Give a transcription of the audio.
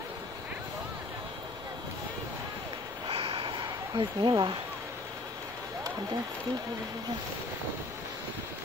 Where's Mila? I don't see her.